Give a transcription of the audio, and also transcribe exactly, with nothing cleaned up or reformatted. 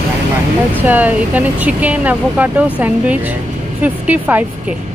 আচ্ছা, এখানে chicken avocado sandwich fifty five K.